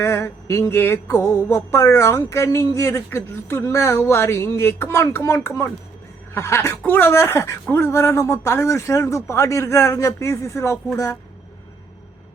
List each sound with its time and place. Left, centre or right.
0.0 s music: left
5.5 s speech: left
6.3 s music: left
10.9 s speech: left